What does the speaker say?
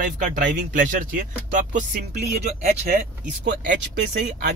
का driving pleasure चाहिए तो आपको सिंपली ये जो H है इसको H पे से ही आगे।